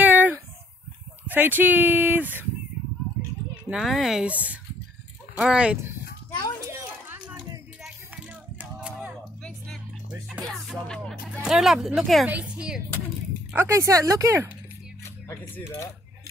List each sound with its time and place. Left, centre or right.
0.0 s a sound: right
1.2 s speech: right
3.7 s speech: centre
4.3 s speech: centre
6.6 s a sound: right
8.5 s a sound: centre
11.4 s speech: centre
12.3 s speech: centre
13.6 s speech: right
15.2 s coin: left